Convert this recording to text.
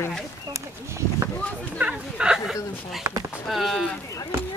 It doesn't fall.